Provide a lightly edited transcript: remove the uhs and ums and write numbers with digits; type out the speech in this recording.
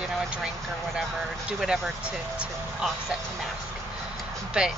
A drink or whatever, do whatever to offset, to mask. But